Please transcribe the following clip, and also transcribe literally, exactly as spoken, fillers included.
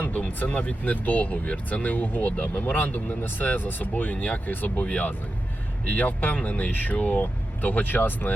Це навіть не договір, це не угода. Меморандум не несе за собою ніяких зобов'язань. І я впевнений, що тогочасне